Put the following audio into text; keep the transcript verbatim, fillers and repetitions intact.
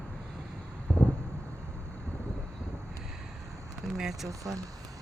เบิ่งแหน่ทุกคน